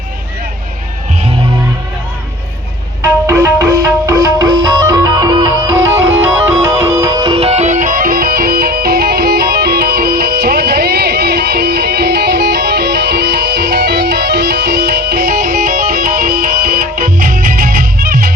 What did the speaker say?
છો જઈ.